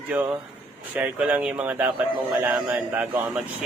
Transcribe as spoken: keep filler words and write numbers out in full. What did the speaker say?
Video, share ko lang yung mga dapat mong malaman bago ka mag-ship.